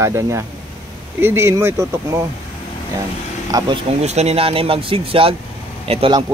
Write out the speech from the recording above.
Niya. Idiin mo, itutok mo. Yan. Tapos kung gusto ni nanay magsigsag, ito lang po.